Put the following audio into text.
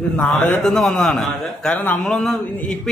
നാടകത്തിൽ നിന്ന് വന്നതാണ്. കാരണം നമ്മളൊന്നും ഇപ്പൊ.